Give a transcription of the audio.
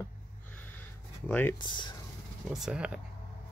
Lights. What's that?